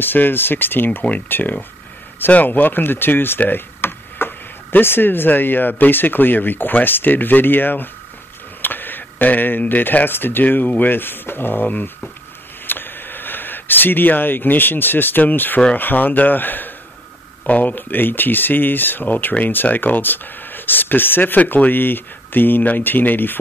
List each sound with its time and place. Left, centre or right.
0.0 s speech: left